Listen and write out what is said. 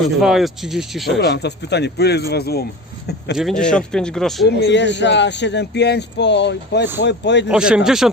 2 jest 36. Dobra, no teraz pytanie, po ile jest u was złom? 95 groszy. U mnie jest za 7,5 po 1 80.